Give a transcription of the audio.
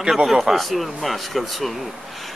Che poco fa. Questo è il mascalzone.